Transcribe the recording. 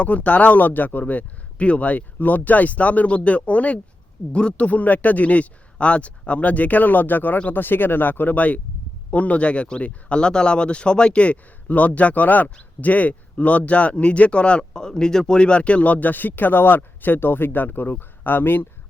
তখন তারাও লজ্জা করবে। প্রিয় ভাই, লজ্জা ইসলামের মধ্যে অনেক গুরুত্বপূর্ণ একটা জিনিস। আজ আমরা যেখানে লজ্জা করার কথা সেখানে না করে ভাই অন্য জায়গায় করি। আল্লাহ তাআলা আমাদের সবাইকে লজ্জা করার, যে লজ্জা নিজে করার, নিজের পরিবারকে লজ্জা শিক্ষা দেওয়ার সেই তৌফিক দান করুক। আমিন।